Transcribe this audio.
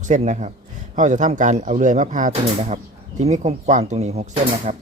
เส้นนะครับเราจะทำการเอาเลื่อยมาพาตัวนี้นะครับ ที่มีความกว้างตรงนี้6เส้นนะครับ